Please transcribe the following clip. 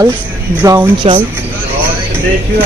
Brown চাল।